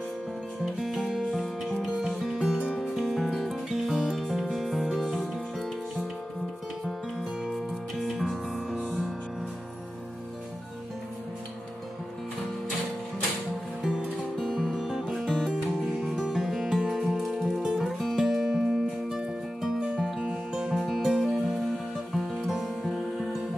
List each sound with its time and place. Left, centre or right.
0.7 s music: centre
7.5 s music: centre
13.8 s music: centre
14.5 s music: centre
15.2 s music: centre
15.9 s music: centre
20.8 s music: centre